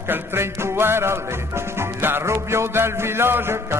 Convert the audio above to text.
Quel train pouvait aller, la robio del village.